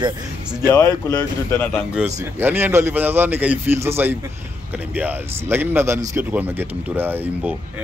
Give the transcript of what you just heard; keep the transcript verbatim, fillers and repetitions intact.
Sijawahi kula hiyo kitu tena tangu hiyo siku. Yaani yeye ndo alifanya sana nikaifeel sasa hivi. Kaniambia azi. Lakini nadhani sikio tulikuwa tumeget mtura ya imbo.